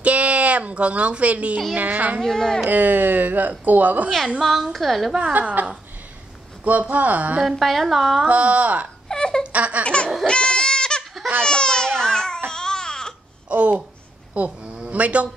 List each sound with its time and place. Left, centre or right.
0.0 s speech: right
2.2 s speech: centre
2.7 s speech: right
4.4 s a woman's voice: centre
5.6 s speech: right
7.4 s a woman's voice: centre
8.3 s speech: right
9.1 s a sound: centre
9.4 s baby laughter: right
9.8 s baby laughter: left
10.2 s goat: left
11.4 s babbling: centre
12.4 s baby cry: centre
13.5 s speech: right